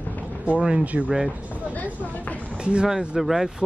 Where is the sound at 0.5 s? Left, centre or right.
Right.